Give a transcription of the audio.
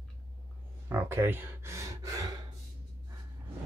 Okay.